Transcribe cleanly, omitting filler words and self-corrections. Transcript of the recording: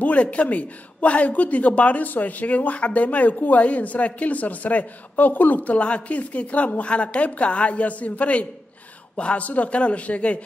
Buule Kamey waxay guddiga baadhisu ay sheegeen wax cadeymo ay ku waayeen saraakiil sarsare oo ku lugta lahaa kiiska Ikraan, waxaana qayb ka ahaa Yaasiin Farey. Waxaa sidoo kale la sheegay.